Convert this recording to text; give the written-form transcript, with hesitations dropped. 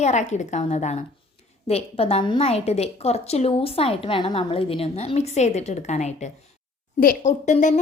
തയ്യാറാക്കിയെടുക്കാവുന്നതാണ്. ഇപ്പം നന്നായിട്ട് കുറച്ച് ലൂസായിട്ട് വേണം നമ്മൾ ഇതിനൊന്ന് മിക്സ് ചെയ്തിട്ടെടുക്കാനായിട്ട്. ഒട്ടും തന്നെ.